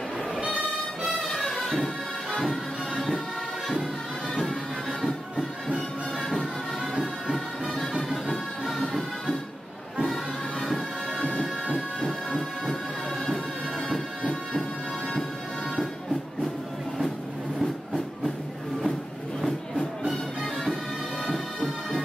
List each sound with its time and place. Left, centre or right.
1.3 s music: centre
1.6 s music: centre
7.0 s music: centre
10.6 s music: centre
17.6 s train: centre